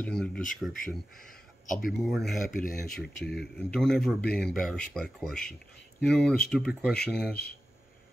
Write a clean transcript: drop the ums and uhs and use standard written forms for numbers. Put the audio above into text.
In the description. I'll be more than happy to answer it to you. And don't ever be embarrassed by a question. You know what a stupid question is?